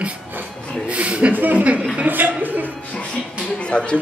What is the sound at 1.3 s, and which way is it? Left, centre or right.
A woman's voice, right.